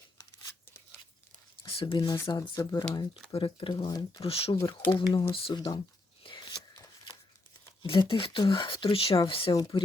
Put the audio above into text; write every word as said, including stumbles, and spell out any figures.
Собі назад забирають, перекривають. Прошу Верховного суда. Для тих, хто втручався у